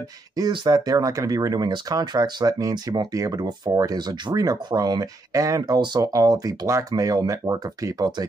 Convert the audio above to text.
is that they're not going to be renewing his contract, so that means he won't be able to afford his adrenochrome and also all of the blackmail network of people to